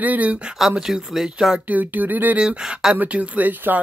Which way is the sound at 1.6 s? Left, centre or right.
Right.